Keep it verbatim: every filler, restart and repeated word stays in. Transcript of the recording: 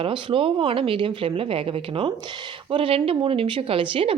ஸ்லோவான medium ஃப்ளேமில் வேக வைக்கணும். ஒரு ரெண்டு மூணு நிமிஷம் கழித்து நம்ம.